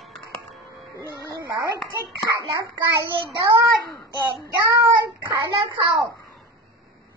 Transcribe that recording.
मेरी माँ मुझसे खाना खा ले दो, दो, खाना खाओ।